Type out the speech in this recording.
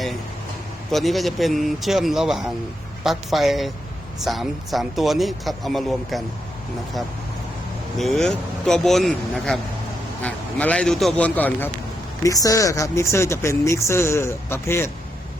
ตัวนี้ก็จะเป็นเชื่อมระหว่างปลั๊กไฟ3ตัวนี้ครับเอามารวมกันนะครับ หรือตัวบนนะครับ อ่ะมาไล่ดูตัวบนก่อนครับมิกเซอร์ครับมิกเซอร์จะเป็นมิกเซอร์ประเภท